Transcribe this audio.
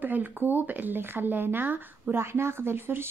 الكوب اللي خليناه، وراح ناخذ الفرشة.